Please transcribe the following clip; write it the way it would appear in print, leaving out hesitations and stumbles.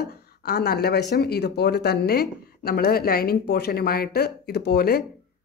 ആ നല്ല വശം ഇതുപോലെ തന്നെ നമ്മൾ ലൈനിങ് പോർഷനുമായിട്ട് ഇതുപോലെ.